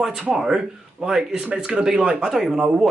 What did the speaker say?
By tomorrow, like, it's gonna be like, I don't even know what.